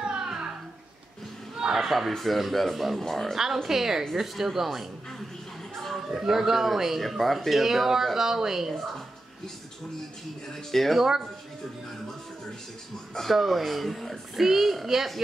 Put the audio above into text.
I probably feeling better by tomorrow. I don't care. You're still going. You're going. If I feel better You're going. If You're going. See? Yep.